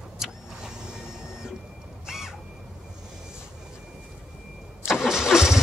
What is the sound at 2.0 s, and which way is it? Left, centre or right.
Squawk, centre.